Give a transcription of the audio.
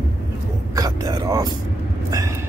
We'll cut that off.